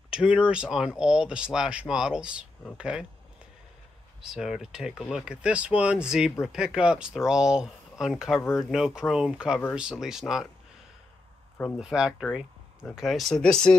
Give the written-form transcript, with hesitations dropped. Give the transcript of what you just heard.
Tuners on all the Slash models, okay? So to take a look at this one, Zebra pickups, they're all uncovered, no chrome covers, at least not from the factory. Okay, so this